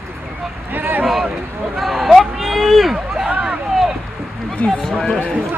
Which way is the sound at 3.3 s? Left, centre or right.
Right.